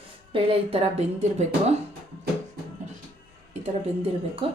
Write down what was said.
ಬೇಳೆ ಈ ಥರ ಬೆಂದಿರಬೇಕು ನೋಡಿ, ಈ ಥರ ಬೆಂದಿರಬೇಕು.